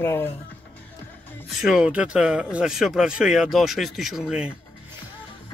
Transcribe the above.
Правая. Все, вот это за все про все я отдал 6000 рублей.